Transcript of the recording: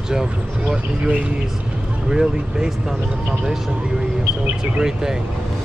Of what the UAE is really based on and the foundation of the UAE. So it's a great day.